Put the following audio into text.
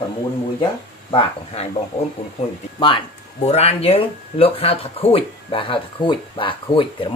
ក្រមួនមួយចឹងបាទបង្ហាញបងប្អូនកូនក្មួយបន្តិចបាទបុរាណយើងលោកហៅថាខួចបាទហៅថាខួចបាទខួចក្រ។